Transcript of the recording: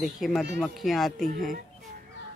देखिए मधुमक्खियाँ आती हैं।